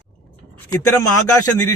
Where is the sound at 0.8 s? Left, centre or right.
Left.